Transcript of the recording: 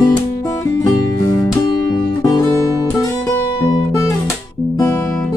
(no speech)